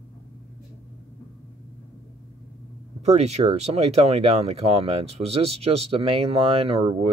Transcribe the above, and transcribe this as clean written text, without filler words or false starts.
I'm pretty sure. Somebody tell me down in the comments, was this just the main line or